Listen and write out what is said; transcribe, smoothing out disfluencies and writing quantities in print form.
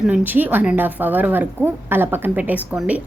నుంచి 1.5 అవర్ వరకు అలా పక్కన పెట్టేసుకోండి.